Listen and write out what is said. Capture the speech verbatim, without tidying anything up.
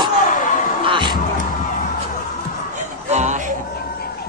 Ah. Ah.